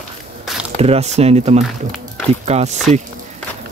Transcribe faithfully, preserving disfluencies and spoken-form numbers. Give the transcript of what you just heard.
Derasnya ini teman, tuh dikasih.